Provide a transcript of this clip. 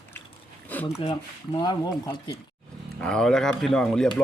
เบิ่งเรื่องหมอวงเขาติด เอาแล้วครับพี่น้องเรียบ